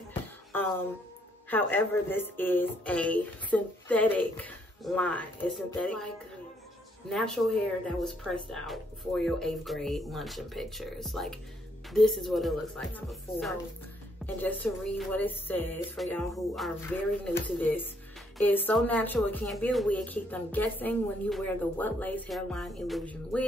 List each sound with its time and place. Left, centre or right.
0.1 s music: centre
1.5 s speech: centre
7.1 s speech: centre